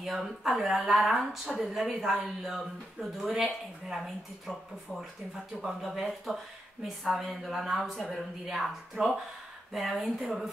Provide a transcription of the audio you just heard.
Allora, l'arancia, devo dire la verità, l'odore è veramente troppo forte, infatti io quando ho aperto mi stava venendo la nausea, per non dire altro, veramente proprio.